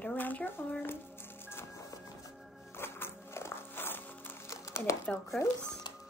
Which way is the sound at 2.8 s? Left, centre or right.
Left.